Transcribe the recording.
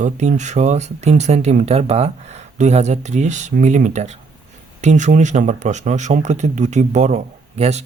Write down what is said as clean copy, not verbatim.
303 centimetre বা 2030 millimetre. 319 নম্বর প্রশ্ন, সম্প্রতি দুটি বড় গ্যাস